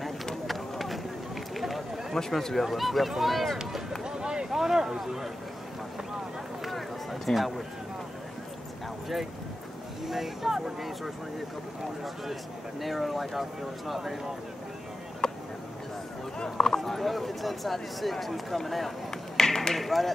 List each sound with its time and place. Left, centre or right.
0.5 s run: centre
1.5 s a sound: centre
2.1 s speech: centre
4.0 s boat: centre
4.5 s speech: centre
6.6 s run: centre
7.3 s speech: centre
10.0 s speech: centre
12.8 s speech: centre
15.2 s a sound: centre
16.4 s speech: centre
19.0 s a sound: centre